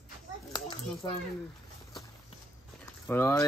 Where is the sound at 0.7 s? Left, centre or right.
Centre.